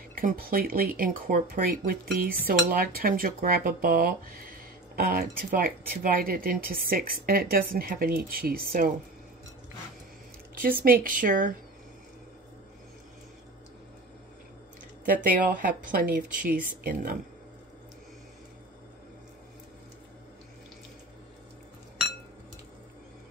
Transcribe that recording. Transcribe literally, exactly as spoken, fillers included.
Completely incorporate with these. So a lot of times you'll grab a ball, uh, to divide, divide it into six, and it doesn't have any cheese. So just make sure that they all have plenty of cheese in them.